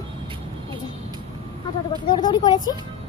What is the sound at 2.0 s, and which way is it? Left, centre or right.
Speech, centre.